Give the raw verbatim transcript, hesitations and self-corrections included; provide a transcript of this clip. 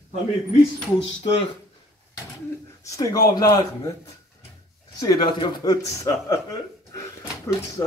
Han är ett missfoster. Stäng av larmet. Ser du att jag putsar? Putsar.